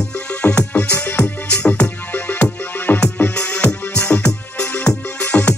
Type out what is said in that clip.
(no speech)